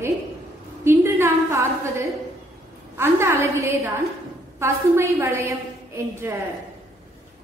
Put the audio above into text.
இன்று நாம் பார்ப்பது அந்த அலகிலேதான் பசுமை வளையம் என்ற.